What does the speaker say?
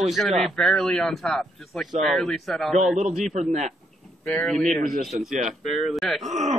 It's going to be barely on top, just like barely set on. Go a little deeper than that. Barely. You need resistance, yeah. Barely. Okay.